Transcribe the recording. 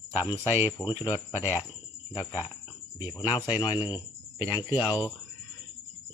ตำใส่ผงชูรสปลาแดก แล้วก็บีบมะนาวใส่หน่อยหนึ่งเป็นหยังคือเอา